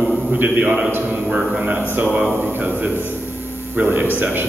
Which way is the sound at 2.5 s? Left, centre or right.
Right.